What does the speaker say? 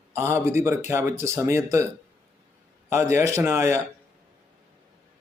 ആ വിധി പ്രഖ്യാപിച്ച സമയത്ത് ആ ജ്യേഷ്ഠനായ